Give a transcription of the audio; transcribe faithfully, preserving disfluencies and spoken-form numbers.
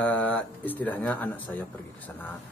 Uh, istilahnya anak saya pergi ke sana.